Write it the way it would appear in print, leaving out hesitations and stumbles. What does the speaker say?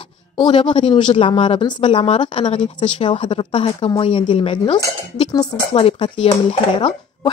ودابا غادي نوجد العمارة. بالنسبة للعماره فأنا غادي نحتاج فيها واحد الربطه هكا moyenne ديال المعدنوس، ديك نص بصله اللي بقات ليا من الحريره.